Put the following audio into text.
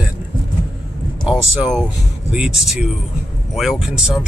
And also leads to oil consumption.